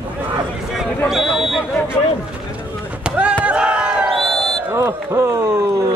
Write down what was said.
ओहो।